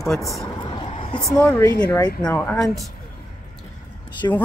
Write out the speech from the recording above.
But it's not raining right now, and she wants.